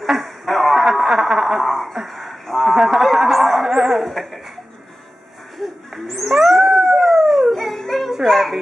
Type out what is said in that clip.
Trappy.